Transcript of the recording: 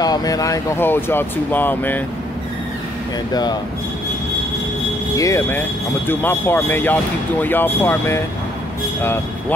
Y'all, man, I ain't gonna hold y'all too long, man. And yeah, man, I'm gonna do my part, man. Y'all keep doing y'all part, man.